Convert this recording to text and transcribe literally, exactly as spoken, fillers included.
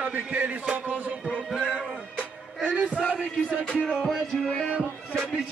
Sabe que ele só causa um problema. Ele sabe que isso aqui não é dilema. Se a bitch